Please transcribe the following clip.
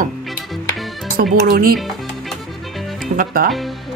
そぼろに。わかった？